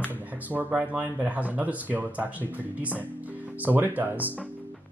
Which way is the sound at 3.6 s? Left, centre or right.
Right.